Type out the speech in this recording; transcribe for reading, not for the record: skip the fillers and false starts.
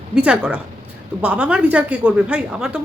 বিচার করা হয়। তো বাবা মার বিচার কে করবে ভাই? আমার তো